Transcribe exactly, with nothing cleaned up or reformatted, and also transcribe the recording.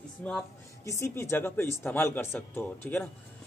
इसमें आप किसी भी जगह पे इस्तेमाल कर सकते हो, ठीक है ना।